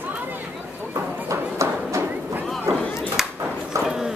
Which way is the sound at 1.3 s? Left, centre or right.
Right.